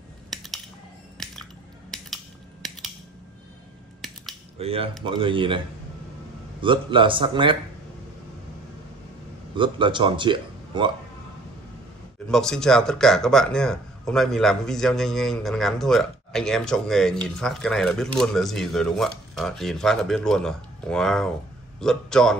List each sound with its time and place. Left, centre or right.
0.3 s a sound: centre
1.1 s squish: centre
2.6 s scissors: centre
4.6 s speech: centre
6.6 s speech: centre
9.6 s speech: centre
12.3 s speech: centre